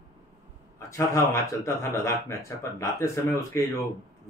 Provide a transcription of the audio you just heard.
अच्छा था, वहाँ चलता था लद्दाख में अच्छा, पर लाते समय उसके जो